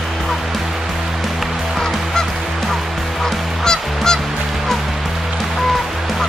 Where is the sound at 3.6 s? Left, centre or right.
Centre.